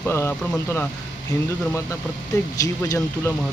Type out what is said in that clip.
आपण म्हणतो ना, हिंदू धर्मात ना प्रत्येक जीवजंतूला महत्त्व.